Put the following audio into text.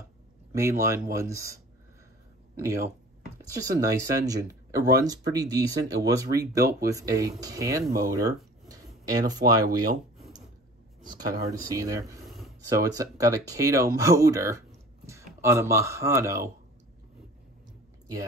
Mainline ones, you know, it's just a nice engine. It runs pretty decent. It was rebuilt with a can motor and a flywheel. It's kind of hard to see there. So it's got a Kato motor on a Mahano. Yeah.